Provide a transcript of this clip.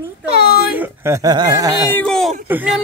Ay, mi amigo, mi